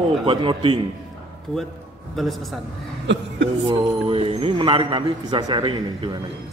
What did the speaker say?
Oh, buat ngoding. Buat balas pesan. Oh, ini menarik, nanti bisa sharing ini gimana.